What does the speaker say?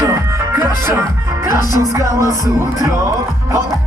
Klaszczą, klaszczą z Kamasutro. Hop.